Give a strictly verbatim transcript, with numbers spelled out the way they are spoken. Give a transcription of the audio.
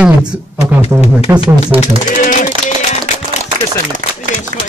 Ennyit akartam mondani. Köszönöm szépen! Köszönjük!